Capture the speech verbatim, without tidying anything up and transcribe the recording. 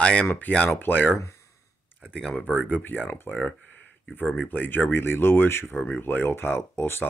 I am a piano player. I think I'm a very good piano player. You've heard me play Jerry Lee Lewis. You've heard me play All Style